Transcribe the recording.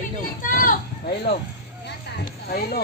Hello. Hello.